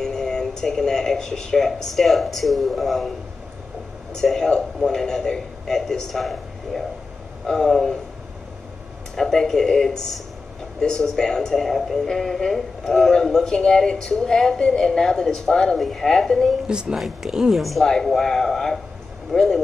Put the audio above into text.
And taking that extra step to help one another at this time. Yeah. I think this was bound to happen. Mm-hmm. We were looking at it to happen, and now that it's finally happening, It's like, damn. It's like, wow, I really